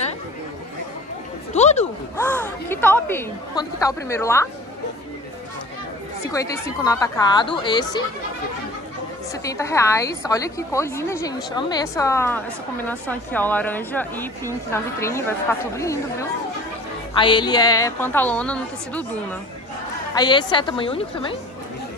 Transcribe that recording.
Tudo? Que top! Quanto que tá o primeiro lá? 55 no atacado. Esse? R$ 70. Olha que cor linda, gente. Amei essa combinação aqui, ó. Laranja e pink na vitrine. Vai ficar tudo lindo, viu? Aí ele é pantalona no tecido Duna. Aí esse é tamanho único também?